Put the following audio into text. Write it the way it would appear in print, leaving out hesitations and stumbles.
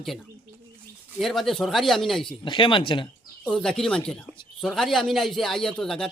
না। এর বাদে সরকারি আমিন আইছে। সে মানছে না। ও জাকিরি মানছে না। সরকারি আমিন আইছে, আইয়া তো জায়গা।